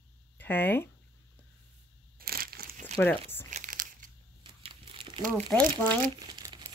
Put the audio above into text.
Okay. What else? Little big one.